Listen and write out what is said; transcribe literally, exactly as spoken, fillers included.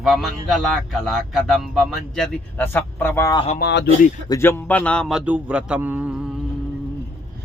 మంగళ కళా కదంబ మంజరి రసప్రవాహ మాధురి విజంబనా మధువ్రతం.